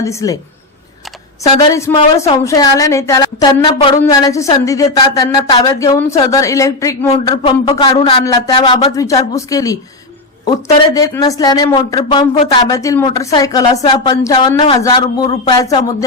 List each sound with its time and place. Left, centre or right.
0.0 s speech: centre
2.2 s speech: centre